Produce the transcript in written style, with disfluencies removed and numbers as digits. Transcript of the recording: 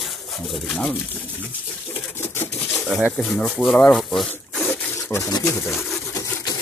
Me resignaron. O sea que si no los pudo lavar o no quiso, pero.